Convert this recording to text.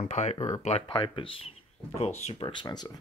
Pipe or black pipe is, well, super expensive.